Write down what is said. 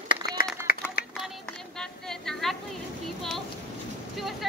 Demand that public money be invested directly in people to assert.